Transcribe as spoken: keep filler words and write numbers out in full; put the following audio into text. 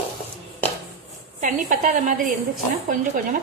தண்ணி பத்தாத மாதிரி இருந்துச்சுன்னா கொஞ்சம் கொஞ்சமாக.